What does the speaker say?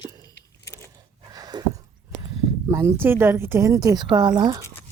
మంచి దొరికితే తీసుకోవాలా.